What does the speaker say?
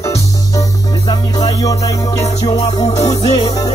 Les amis Rayon a une question à vous poser.